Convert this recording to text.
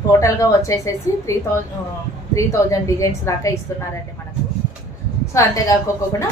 టోటల్గా వచ్చేసేసి 3000 డిజైన్స్ దాకా ఇస్తున్నారండి మనకు. సో అంతేకాకోకుండా.